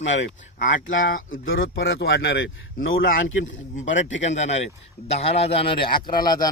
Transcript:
आहे, 8ला दररोज परत वाढणार आहे, 9ला आणखीन बऱ्याच ठिकाणी जाणार आहे, 10ला जाणार आहे, 11ला जाणार.